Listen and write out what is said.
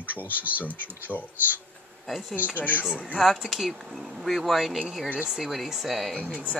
Control system through thoughts. I think I have to keep rewinding here to see what he's saying.